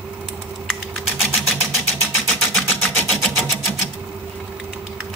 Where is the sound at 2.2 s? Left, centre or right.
Centre.